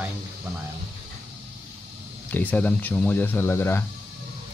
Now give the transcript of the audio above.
बनाया हूँ, कैसा एकदम चोमो जैसा लग रहा है।